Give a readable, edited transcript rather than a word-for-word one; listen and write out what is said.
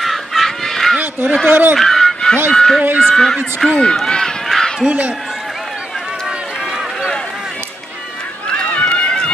Torotorong, five boys from each school. Two laps.